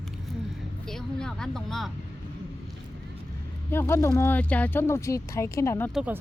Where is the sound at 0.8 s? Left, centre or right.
Centre.